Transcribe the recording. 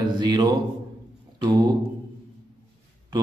0 2।